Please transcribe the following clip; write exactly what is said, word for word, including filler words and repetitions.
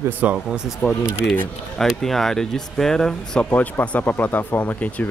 Pessoal, como vocês podem ver, aí tem a área de espera, só pode passar para a plataforma quem tiver.